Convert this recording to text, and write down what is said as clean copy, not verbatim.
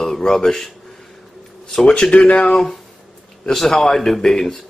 Rubbish. So what you do now, this is how I do beans.